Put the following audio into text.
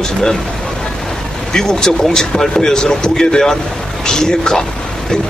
보시면 미국 측 공식 발표에서는 북에 대한 비핵화, 핵